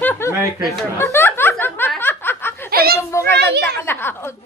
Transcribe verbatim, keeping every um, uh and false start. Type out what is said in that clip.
Merry Christmas. Nagsumbong ka Santa Claus.